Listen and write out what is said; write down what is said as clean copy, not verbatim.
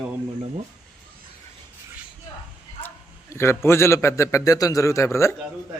హోమగుండము. ఇక్కడ పూజలు పెద్ద పెద్ద ఎత్తున జరుగుతాయి బ్రదర్. జరుగుతాయి.